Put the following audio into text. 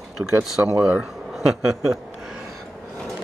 to get somewhere.